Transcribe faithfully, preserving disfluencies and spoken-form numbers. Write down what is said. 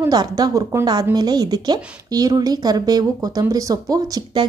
ಒಂದು ಅರ್ಧ ಹುರ್ಕೊಂಡಾದ್ಮೇಲೆ ಇದಕ್ಕೆ ಈರುಳ್ಳಿ, ಕರಿಬೇವು, ಕೊತ್ತಂಬರಿ ಸೊಪ್ಪು ಚಿಕ್ಕದಾಗಿ.